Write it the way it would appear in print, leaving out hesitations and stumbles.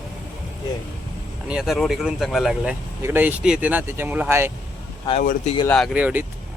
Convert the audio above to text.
हे आहे. आणि आता रोड इकडून चांगला लागलाय. इकडे ST येते ना, त्याच्यामुळं हाय हाय वरती गेला आग्रेवाडीत.